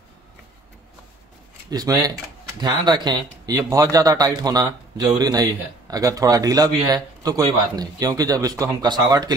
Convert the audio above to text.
इसमें ध्यान रखें, ये बहुत ज़्यादा टाइट होना ज़रूरी नहीं है। अगर थोड़ा ढीला भी है तो कोई बात नहीं, क्योंकि जब इसको हम कसावट के